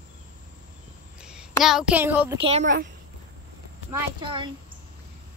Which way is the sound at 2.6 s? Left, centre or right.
Right.